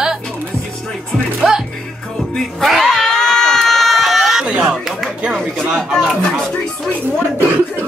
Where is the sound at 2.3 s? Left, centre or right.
Centre.